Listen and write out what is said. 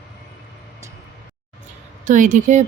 তো এইদিকে।